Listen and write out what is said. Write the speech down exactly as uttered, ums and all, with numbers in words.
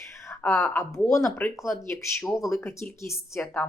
Або, наприклад, якщо велика кількість там.